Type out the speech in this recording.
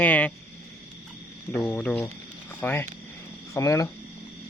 ดู ดู ขอมือเนาะ